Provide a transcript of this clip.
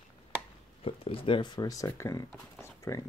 Put those there for a second. Spring.